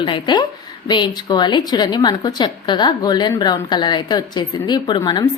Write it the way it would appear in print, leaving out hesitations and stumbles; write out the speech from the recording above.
అయితే వేయించుకోవాలి. చూడండి, మనకు చక్కగా golden brown colour అయితే వచ్చేసింది. ఇప్పుడు మనం